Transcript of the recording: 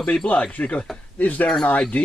Be black. Is there an ID?